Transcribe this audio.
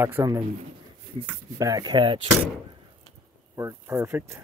Locks on the back hatch work perfect.